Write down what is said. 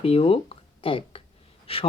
বিয়োগ 1।